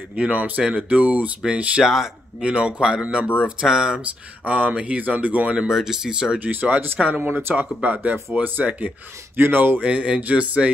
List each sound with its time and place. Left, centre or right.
0.1 s speech: right
1.8 s speech: centre
2.4 s speech: right
4.0 s speech: right
5.6 s speech: centre
6.4 s speech: right
7.2 s speech: right
9.4 s speech: right
9.8 s speech: right